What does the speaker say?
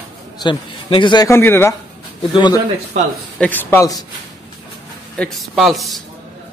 Same. Next আছে এখন কি দাদা এইটো? এক্সপালছ। XPulse, XPulse.